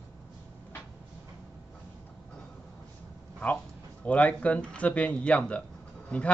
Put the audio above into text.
好，我来跟这边一样的，你看。